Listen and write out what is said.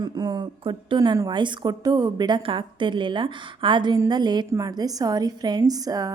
ಕೊಟ್ಟು ನಾನು ವಾಯ್ಸ್ ಕೊಟ್ಟು ಬಿಡೋಕ್ಕಾಗ್ತಿರ್ಲಿಲ್ಲ, ಆದ್ದರಿಂದ ಲೇಟ್ ಮಾಡಿದೆ. Sorry friends.